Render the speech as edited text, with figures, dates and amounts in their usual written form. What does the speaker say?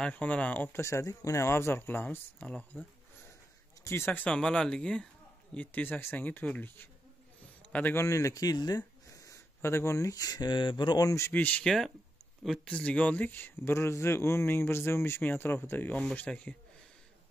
Xonalarni olib tashladik. Uni ham обзор qilamiz alohida. 280 balandligi, 780 ga 4lik. Подоконник lar keldi. Подоконник 1.65 ga 30lik oldik. 110 ming, 115 ming atrofida yonboshdagi.